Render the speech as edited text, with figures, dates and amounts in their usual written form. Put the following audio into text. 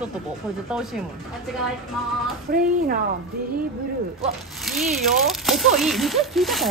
取っとこう。これ絶対美味しいもん。あっち側行きます。これいいな、ベリーブルー。わ、いいよ。音いい。見て、聞いた？